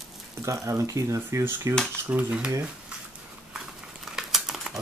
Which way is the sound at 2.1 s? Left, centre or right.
Right.